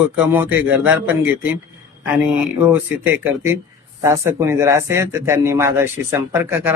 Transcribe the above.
कमवते, घरदार पण घेतील आणि व्यवस्थित हे करतील. तर असं कोणी जर असेल तर त्यांनी माझ्याशी संपर्क करा.